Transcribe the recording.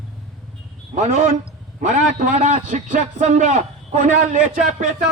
म्हणून मराठवाडा शिक्षक संघ कोण्या लेच्या पेचा.